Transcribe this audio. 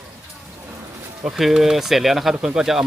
ก็คือเสร็จแล้วนะครับ ทุกคนก็จะเอา